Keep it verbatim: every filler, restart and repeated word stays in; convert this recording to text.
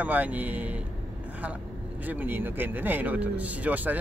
前にジムニーの件でね、いろいろと試乗したじゃ。